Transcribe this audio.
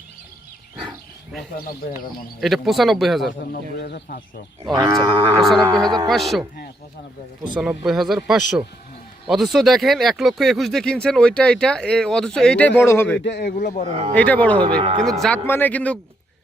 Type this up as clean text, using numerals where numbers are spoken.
95,000 মনে হয়। এটা 95,000। 95,500। ও আচ্ছা, 95,500। হ্যাঁ, 95,000। 95,500। অথচ দেখেন 1,21,000 দিয়ে কিনছেন ওইটা, এটা অথচ এইটাই বড় হবে। এগুলো বড় হবে। এইটা বড় হবে, কিন্তু জাত মানে কিন্তু।